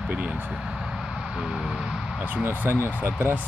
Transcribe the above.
Experiencia. Hace unos años atrás.